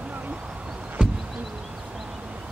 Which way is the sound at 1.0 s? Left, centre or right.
Centre.